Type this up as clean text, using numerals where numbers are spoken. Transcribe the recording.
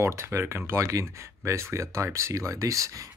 Port where you can plug in basically a type C like this.